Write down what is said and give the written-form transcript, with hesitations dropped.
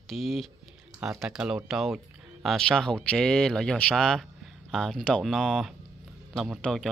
Tí ta cá lô trâu sa hậu chế là do sa trâu nó là một trâu cho.